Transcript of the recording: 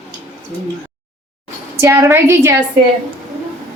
4 વાગી ગયા છે.